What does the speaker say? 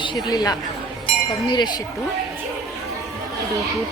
ಇರಲಿಲ್ಲ, ಕಮ್ಮಿ ರಶ್ ಇತ್ತು. ಇದು.